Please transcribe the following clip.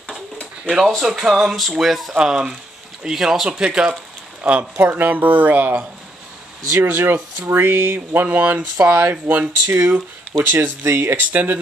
It also comes with, you can also pick up part number 00311512, which is the extended